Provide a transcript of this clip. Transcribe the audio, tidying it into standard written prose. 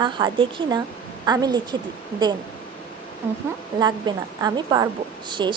আহা, দেখি না, আমি লিখে দিই, দেন। উহুঁ, লাগবে না, আমি পারব। শেষ।